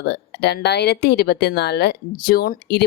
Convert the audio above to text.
2024 June.